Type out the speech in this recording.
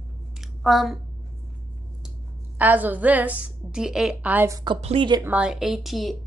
As of this, I've completed my AT.